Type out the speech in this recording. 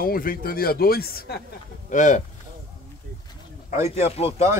1 e Ventania 2. É. Aí tem a plotagem.